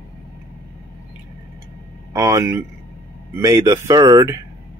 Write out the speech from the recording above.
On May the 3rd,